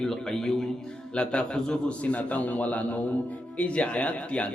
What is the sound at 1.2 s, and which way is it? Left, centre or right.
A man's voice, centre.